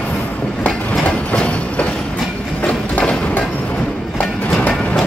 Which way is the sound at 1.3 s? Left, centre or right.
Left.